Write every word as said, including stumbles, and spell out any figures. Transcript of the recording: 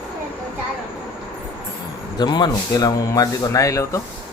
તો ચાલો. જમવાનું પેલા હું મારો દીકરો નાહી લઉં તો.